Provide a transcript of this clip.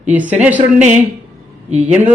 ఈ శనేశ్వరుడిని ఈ 8వ